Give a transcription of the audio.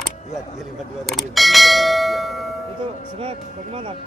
Iya, 352 tadi. Iya. Itu sebenarnya bagaimana?